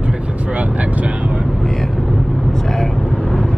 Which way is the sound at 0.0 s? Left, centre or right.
Right.